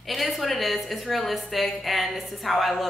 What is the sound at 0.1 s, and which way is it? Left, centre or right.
A woman's voice, centre.